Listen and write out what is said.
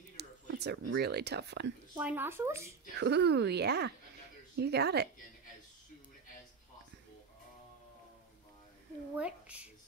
That's a really tough one. Rhinoceros? Ooh, yeah. You got it. Which?